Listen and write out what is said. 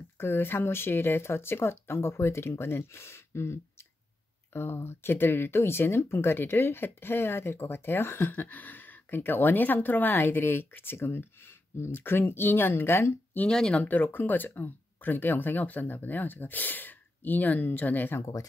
그 사무실에서 찍었던 거 보여드린 거는 걔들도 이제는 분갈이를 해야 될 것 같아요. 그러니까 원예 상토로만 아이들이 지금 근 2년간 2년이 넘도록 큰 거죠. 그러니까 영상이 없었나 보네요. 제가 2년 전에 산 것 같아요.